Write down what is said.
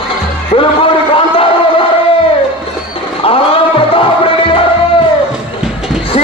పులుపూరి కాంతారావు గారు, అల్లం ప్రతాప్ రెడ్డి గారు.